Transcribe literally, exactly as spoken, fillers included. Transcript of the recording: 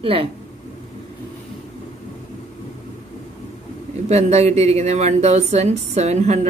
അല്ലേ? ഇപ്പം എന്താ കിട്ടിയിരിക്കുന്നത്? One thousand seven hundred.